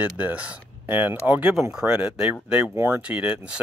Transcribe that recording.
Did this, and I'll give them credit. They warrantied it and